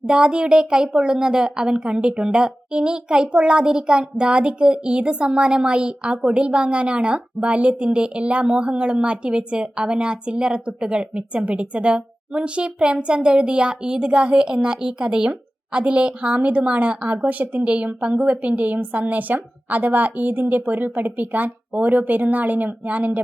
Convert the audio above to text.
ദാദിയുടെ കൈ പൊള്ളുന്നത് അവൻ കണ്ടിട്ടുണ്ട്. ഇനി കൈപ്പൊള്ളാതിരിക്കാൻ ദാദിക്ക് ഈദ് സമ്മാനമായി ആ കൊടിൽ വാങ്ങാനാണ് ബാല്യത്തിന്റെ എല്ലാ മോഹങ്ങളും മാറ്റിവെച്ച് അവൻ ആ ചില്ലറത്തുട്ടുകൾ മിച്ചം പിടിച്ചത്. മുൻഷി പ്രേംചന്ദ് എഴുതിയ ഈദ്ഗാഹ് എന്ന ഈ കഥയും അതിലെ ഹാമിദുമാണ് ആഘോഷത്തിന്റെയും പങ്കുവെപ്പിന്റെയും സന്ദേശം അഥവാ ഈദിന്റെ പൊരുൾ പഠിപ്പിക്കാൻ ഓരോ പെരുന്നാളിനും ഞാൻ എന്റെ